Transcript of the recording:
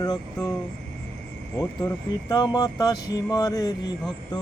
রক্ত, ও তোর পিতা মাতা সীমারেরই ভক্ত।